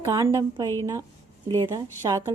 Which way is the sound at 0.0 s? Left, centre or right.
Centre.